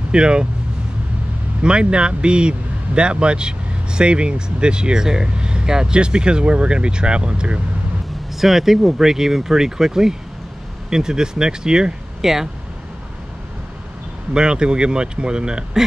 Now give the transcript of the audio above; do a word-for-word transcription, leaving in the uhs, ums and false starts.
You know, it might not be that much savings this year. Sure. Gotcha. Just because of where we're gonna be traveling through. So I think we'll break even pretty quickly into this next year. Yeah. But I don't think we'll get much more than that.